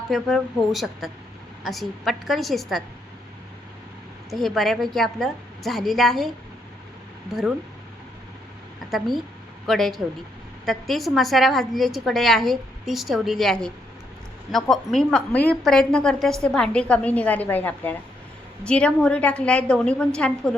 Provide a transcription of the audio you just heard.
वाफेवर होऊ शकतात, अशी पटकन शिजतात. तर हे बऱ्यापैकी आपलं झालेलं आहे भरून. आता मी कढई ठेवली, तर तीच मसाला भाजलेल्याची कढई आहे तीच ठेवलेली आहे. नको, मी प्रयत्न करते असते भांडी कमी निघाली पाहिजे आपल्याला. जिरं मोहरी टाकलं आहे, दोन्ही पण छान फुलं.